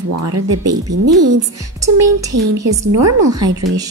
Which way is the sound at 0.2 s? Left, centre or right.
Right.